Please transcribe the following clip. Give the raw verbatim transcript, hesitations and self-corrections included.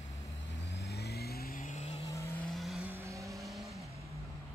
(no speech)